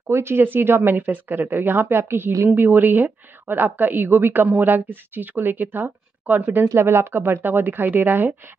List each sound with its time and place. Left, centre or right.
0.0 s speech: right